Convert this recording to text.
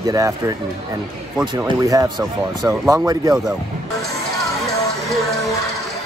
Get after it, and fortunately we have so far. So long way to go, though.